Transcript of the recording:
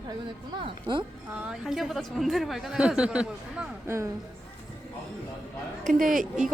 발견했구나. 응? 아, 이케아보다 좋은 데를 발견해가지고 그런 거였구나. 응. 근데 이거.